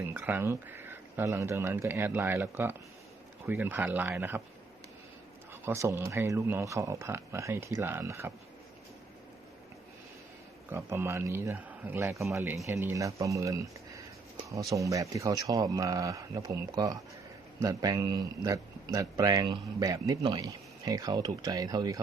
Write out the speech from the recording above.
1 ครั้ง แล้วหลังจากนั้นก็ add ไลน์แล้วก็ คุยกันผ่านไลน์นะครับ ก็ส่งให้ลูกน้องเขาเอาพระมาให้ที่ร้านนะครับ ก็ประมาณนี้นะแรกก็มาเหรียญแค่นี้นะ ประเมิน เขาส่งแบบที่เขาชอบมา แล้วผมก็ ดัดแปลงแบบนิดหน่อย ให้เขาถูกใจเท่าที่เขา